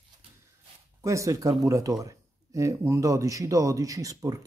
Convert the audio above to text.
Questo è il carburatore, è un 12-12 sporchino.